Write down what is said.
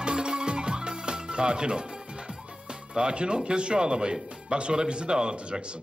Sakin ol. Sakin ol, kes şu ağlamayı. Bak sonra bizi de ağlatacaksın.